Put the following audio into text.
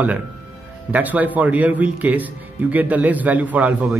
That's why for rear wheel case you get the less value for alpha by